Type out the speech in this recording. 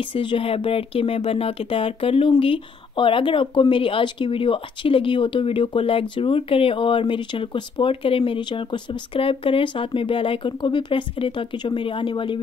इसे जो है ब्रेड के मैं बना के तैयार कर लूँगी। और अगर आपको मेरी आज की वीडियो अच्छी लगी हो तो वीडियो को लाइक ज़रूर करें और मेरे चैनल को सपोर्ट करें, मेरे चैनल को सब्सक्राइब करें, साथ में बेल आइकन को भी प्रेस करें ताकि जो मेरी आने वाली।